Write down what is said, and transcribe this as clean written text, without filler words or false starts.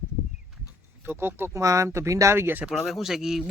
તો કોક કોકમાં આમ તો ભીંડા આવી ગયા છે, પણ હવે શું છે કે.